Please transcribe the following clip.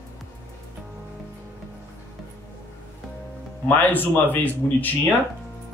Mais uma vez bonitinha.